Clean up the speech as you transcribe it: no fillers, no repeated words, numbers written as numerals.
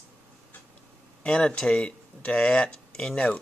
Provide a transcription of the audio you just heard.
Annotate to add a note.